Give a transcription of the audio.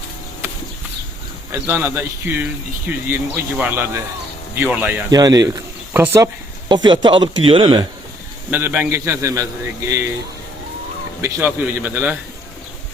Dana'da 200, 220 o civarlarda diyorlar yani. Yani kasap o fiyatta alıp gidiyor, öyle mi? Mesela ben geçen sene mesela 5-6 yıl önce mesela.